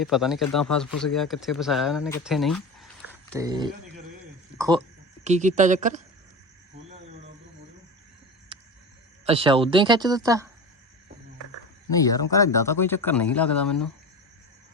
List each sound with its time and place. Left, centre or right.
0.0 s speech: centre
3.3 s a woman's voice: centre
9.2 s speech: centre
12.0 s speech: centre